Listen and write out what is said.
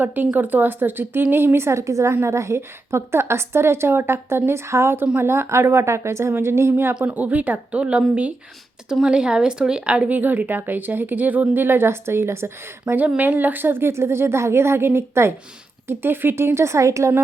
Cutting करतो अस्तरची ती नेहमीसारखीच राहणार आहे. फक्त अस्तर याच्यावर टाकतानाच हा तुम्हाला आडवा टाकायचा आहे, म्हणजे नेहमी आपण उभी टाकतो लंबी, तर तुम्हाला ह्यावेळेस थोडी आडवी घडी टाकायची आहे की जे रुंदीला जास्त येईल असं. म्हणजे मेन लक्षात घेतलं तर जे धागे धागे निघताय की ते फिटिंगच्या साईडला न.